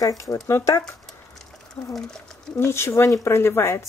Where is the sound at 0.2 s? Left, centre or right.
Left.